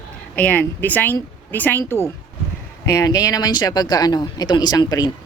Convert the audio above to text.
Ayan, design 2. Ayan, ganyan naman siya pagka ano, itong isang print.